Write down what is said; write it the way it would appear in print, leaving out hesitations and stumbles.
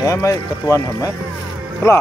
Mei katuan hamh e. Kala.